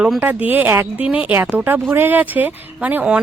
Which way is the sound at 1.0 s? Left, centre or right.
Centre.